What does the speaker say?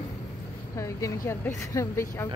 Ik denk dat jij beter een beetje.